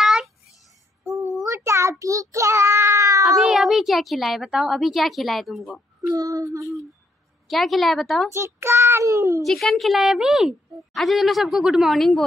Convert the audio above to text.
अभी क्या खिलाए बताओ, अभी क्या खिलाए तुमको, क्या खिलाए बताओ? चिकन। चिकन खिलाए अभी। अच्छा चलो सबको गुड मॉर्निंग बोल।